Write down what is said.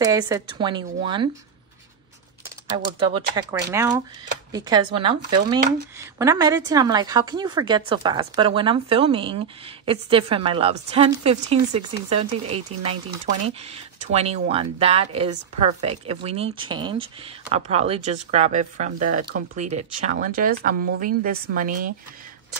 I said 21. I will double check right now because when I'm filming, when I'm editing, I'm like, how can you forget so fast? But when I'm filming, it's different, my loves. 10, 15, 16, 17, 18, 19, 20, 21. That is perfect. If we need change, I'll probably just grab it from the completed challenges. I'm moving this money.